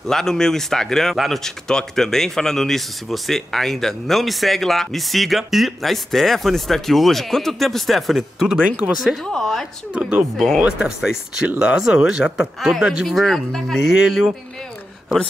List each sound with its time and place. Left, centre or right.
0.0 s a woman's voice: centre
9.9 s speech: centre
10.3 s speech: centre
10.8 s speech: centre
13.7 s speech: centre